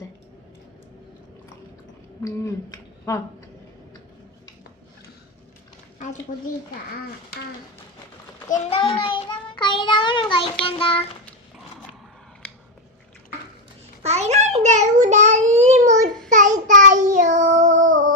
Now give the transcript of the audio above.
아. 아직 어디가? 아. കൈതാമണം കഴിക്കണ്ട. കൈതാ മുട്ടായി.